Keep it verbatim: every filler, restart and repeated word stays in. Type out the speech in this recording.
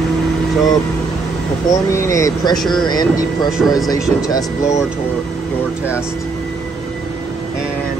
So performing a pressure and depressurization test, blower door test, and